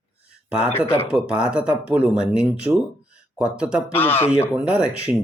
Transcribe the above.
పాత తప్పులు మన్నించు, కొత్త తప్పులు చెయ్యకుండా రక్షించు.